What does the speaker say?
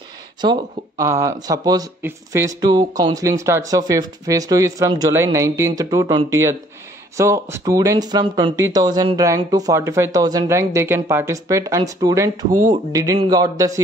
So suppose if phase 2 counseling starts, so phase 2 is from July 19th to 20th. So students from 20,000 rank to 45,000 rank, they can participate, and student who didn't got the seat